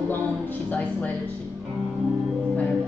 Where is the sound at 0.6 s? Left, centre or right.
Left.